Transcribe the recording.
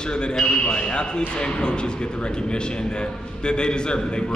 Sure that everybody, athletes and coaches, get the recognition that they deserve, that they've worked.